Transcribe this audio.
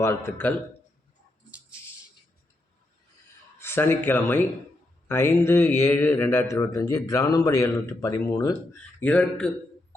வாழ்த்துக்கள். சனிக்கிழமை 5/7/2025, draw number 713. இதற்கு.